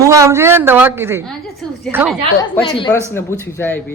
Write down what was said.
હું આમ જોઈએ ને તો વાકી થઈ. પછી પ્રશ્ન પૂછ્યું ચાય પી.